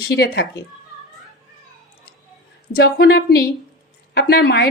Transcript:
শিরে থাকে। যখন আপনি আপনার মায়ের